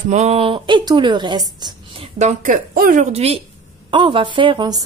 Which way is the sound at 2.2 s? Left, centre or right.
Right.